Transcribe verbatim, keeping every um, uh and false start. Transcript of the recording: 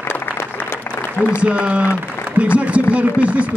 Who's uh, the Executive Head of Business.